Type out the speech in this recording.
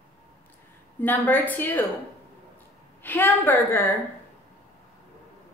Number 2, hamburger.